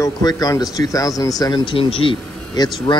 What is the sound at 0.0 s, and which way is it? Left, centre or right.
Speech, centre.